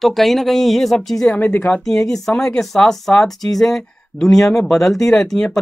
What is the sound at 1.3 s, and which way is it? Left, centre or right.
Speech, left.